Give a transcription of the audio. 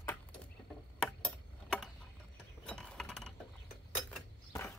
(no speech)